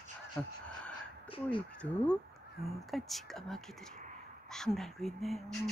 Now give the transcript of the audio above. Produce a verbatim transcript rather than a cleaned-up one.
또 여기도 어, 까치 까마귀들이 막 날고 있네요.